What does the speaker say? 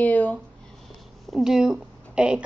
You do a